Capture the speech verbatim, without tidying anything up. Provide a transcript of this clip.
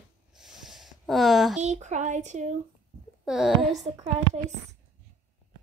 Uh, Me cry too. uh. There's the cry face.